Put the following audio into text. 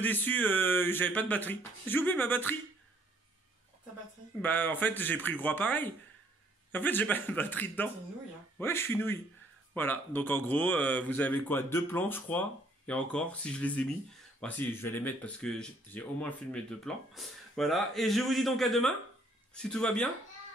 Déçu, j'avais pas de batterie. J'ai oublié ma batterie. Ta batterie? Bah en fait j'ai pris le gros appareil. En fait j'ai pas de batterie dedans. C'est une nouille. Hein. Ouais, je suis nouille. Voilà, donc en gros, vous avez quoi? Deux plans, je crois. Et encore, si je les ai mis. Bah si, je vais les mettre parce que j'ai au moins filmé deux plans. Voilà, et je vous dis donc à demain, si tout va bien.